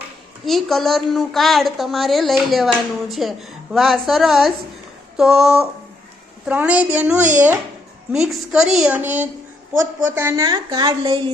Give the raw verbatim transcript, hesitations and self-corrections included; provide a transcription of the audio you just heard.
એ કલરનું કાર્ડ તમારે લઈ લેવાનું છે. વાહ, સરસ. તો ત્રણેય બહેનોએ મિક્સ કરી અને પોતપોતાના કાર્ડ લઈ લીધા.